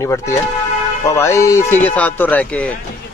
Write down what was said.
पड़ती है। और भाई इसी के साथ तो रह के।